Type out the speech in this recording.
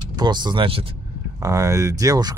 Просто, значит, девушка.